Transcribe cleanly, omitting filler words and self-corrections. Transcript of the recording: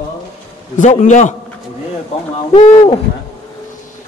Rộng nhờ.